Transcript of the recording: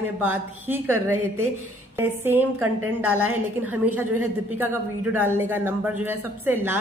में बात ही कर रहे थे, सेम कंटेंट डाला है, लेकिन हमेशा जो है दीपिका का वीडियो डालने का नंबर जो है सबसे लास्ट।